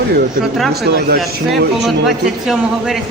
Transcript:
Що трапилося? Це було 27 вересня.